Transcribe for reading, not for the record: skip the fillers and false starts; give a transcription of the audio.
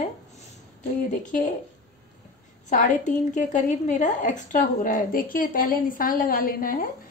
तो ये देखिए 3.5 के करीब मेरा एक्स्ट्रा हो रहा है। देखिए पहले निशान लगा लेना है।